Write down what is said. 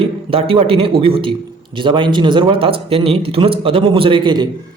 दाटीवाटीने उभी होती. जिजाबाईंची नजर वळताच त्यांनी तिथूनच अदबमुजरे केले.